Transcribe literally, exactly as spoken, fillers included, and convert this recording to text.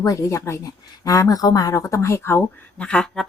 ด้วยหรืออย่างไรเนี่ยนะเมื่อเขามาเราก็ต้องให้เขานะคะรับ